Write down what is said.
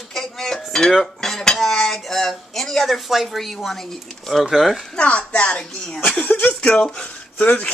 Cake mix. Yep. And a bag of any other flavor you want to use. Okay. Not that again. Just go.